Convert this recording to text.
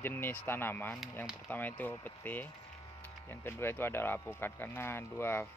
Jenis tanaman. Yang pertama itu pete, yang kedua itu adalah alpukat, karena dua